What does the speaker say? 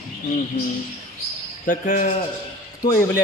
Угу. Так кто является